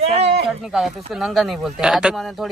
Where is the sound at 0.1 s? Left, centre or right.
Right.